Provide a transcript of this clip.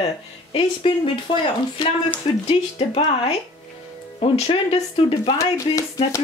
Ich bin mit Feuer und Flamme für dich dabei. Und schön, dass du dabei bist.